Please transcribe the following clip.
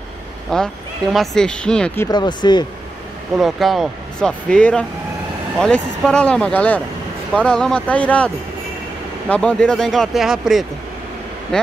Tá? Tem uma cestinha aqui pra você colocar, ó, sua feira. Olha esses paralama, galera. Esse paralama tá irado. Na bandeira da Inglaterra preta, né?